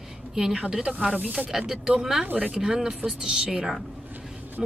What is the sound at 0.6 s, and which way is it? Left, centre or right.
A woman's voice, centre.